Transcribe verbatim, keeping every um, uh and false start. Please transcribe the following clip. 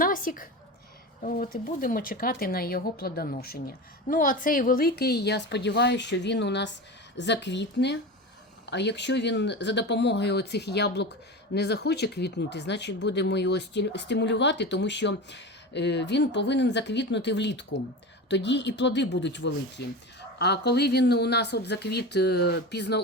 Насік. От, і будемо чекати на його плодоношення. Ну, а цей великий, я сподіваюся, що він у нас заквітне. А якщо він за допомогою цих яблук не захоче квітнути, значить, будемо його стимулювати, тому що він повинен заквітнути влітку. Тоді і плоди будуть великі. А коли він у нас от заквіт пізно.